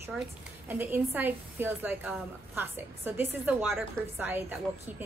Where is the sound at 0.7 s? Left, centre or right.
Centre.